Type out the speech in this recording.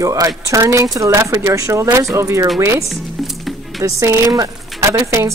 You are turning to the left with your shoulders over your waist. The same other things.